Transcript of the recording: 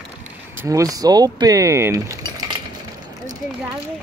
It was open.